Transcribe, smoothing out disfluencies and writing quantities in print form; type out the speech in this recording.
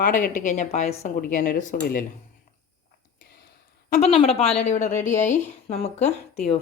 പാട കെട്ടിക്കഴിഞ്ഞാൽ പായസം കുടിക്കാനൊരു സുഖമില്ലല്ലോ. അപ്പം നമ്മുടെ പാലട ഇവിടെ റെഡിയായി. നമുക്ക് തീ ഓഫ്.